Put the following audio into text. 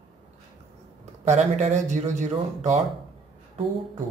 Parameter है 00.22।